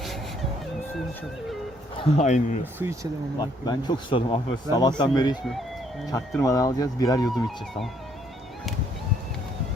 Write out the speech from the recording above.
Suyunu içelim. Aynen öyle. Su içelim amına koyayım. Bak ben çok susadım abi. Sabahtan beri içmiyorum. Çaktırmadan alacağız, birer yudum içeceğiz, tamam.